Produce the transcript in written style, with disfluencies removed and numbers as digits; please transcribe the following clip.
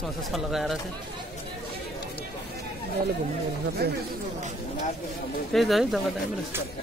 चस्मा लगाएर चाहिँ मजाले घुम्नु सबै। त्यही त है, जग्गा दामी रहेछ।